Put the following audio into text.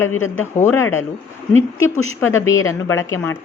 ವಿರುದ್ಧ ಹೋರಾಡಲು ನಿತ್ಯ ಪುಷ್ಪದ ಬೇರನ್ನು ಬಳಕೆ ಮಾಡ್ತಾರೆ.